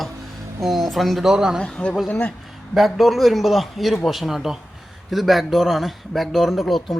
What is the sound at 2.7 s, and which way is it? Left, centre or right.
Speech, centre.